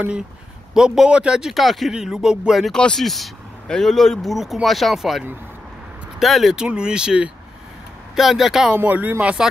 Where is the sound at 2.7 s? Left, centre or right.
Centre.